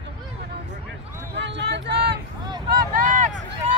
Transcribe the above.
Come on, Alonzo! Come on, Max!